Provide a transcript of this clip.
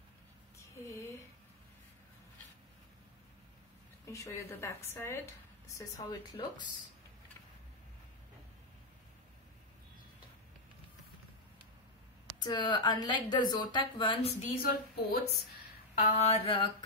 Okay, let me show you the back side. This is how it looks. Unlike the Zotac ones, these all ports are